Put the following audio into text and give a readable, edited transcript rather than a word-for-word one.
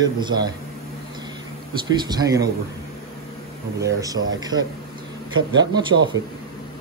Did was this piece was hanging over there, so I cut that much off it.